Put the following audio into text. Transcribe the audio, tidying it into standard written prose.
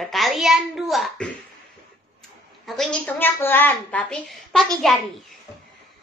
Perkalian 2. Aku ngitungnya pelan, tapi pakai jari.